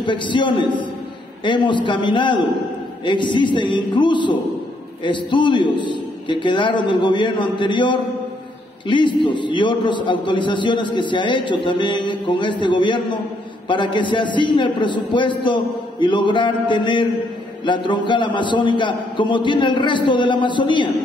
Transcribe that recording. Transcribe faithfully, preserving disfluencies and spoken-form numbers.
Inspecciones, hemos caminado, existen incluso estudios que quedaron del gobierno anterior listos y otras actualizaciones que se ha hecho también con este gobierno para que se asigne el presupuesto y lograr tener la troncal amazónica como tiene el resto de la Amazonía.